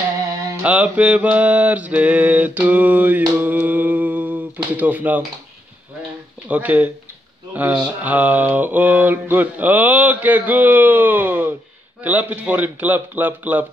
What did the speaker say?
Happy birthday to you. Put it off now. Okay. How old? Good. Okay, good. Clap it for him. Clap, clap, clap.